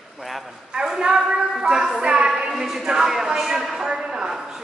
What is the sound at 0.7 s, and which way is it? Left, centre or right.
A woman's voice, centre.